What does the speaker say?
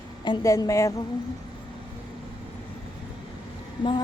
And then merong mga